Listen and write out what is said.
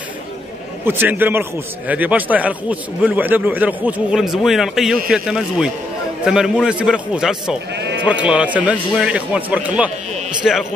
و90 درهم الخوت. هذه باش طايحة الخوت بالوحدة بالوحدة الخوت، وغلم زوينة نقية وفيها ثمن زوين، ثمن مناسب الخوت على السوق تبارك الله، راه ثمن زوين الاخوان تبارك الله. السلعة.